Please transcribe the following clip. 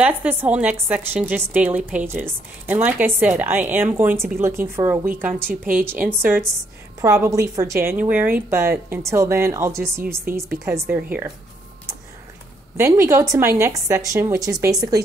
That's this whole next section, just daily pages. And like I said, I am going to be looking for a week on 2-page inserts, probably for January, but until then, I'll just use these because they're here. Then we go to my next section, which is basically